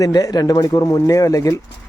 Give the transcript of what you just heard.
ഇതിന്റെ 2 മണിക്കൂർ മുന്നേ അല്ലെങ്കിൽ